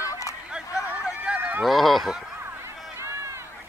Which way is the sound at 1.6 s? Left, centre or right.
Centre.